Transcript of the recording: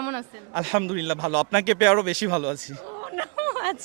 কেমন আছেন? আলহামদুলিল্লাহ ভালো, আপনাকে পেয়ে আরো বেশি ভালো আছি।